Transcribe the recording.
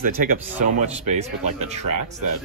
They take up so much space with like the tracks that